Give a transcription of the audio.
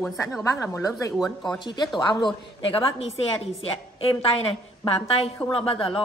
Uốn sẵn cho các bác là một lớp dây uốn có chi tiết tổ ong rồi, để các bác đi xe thì sẽ êm tay này, bám tay, không lo bao giờ lo.